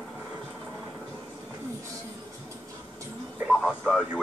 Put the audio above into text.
Hostile.